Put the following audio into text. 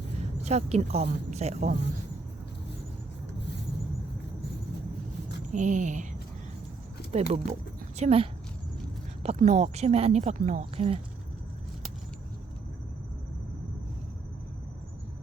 ชอบกินอ่อมใส่อ่อม นี่ ใบบัวบกใช่ไหม ผักหนอกใช่ไหมอันนี้ผักหนอกใช่ไหม